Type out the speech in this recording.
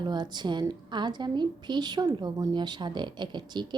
ভালো আছেন। আজ আমি ভীষণ লোভনীয় স্বাদের একটা চিকেন।